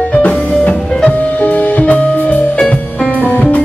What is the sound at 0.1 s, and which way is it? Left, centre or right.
Music, left.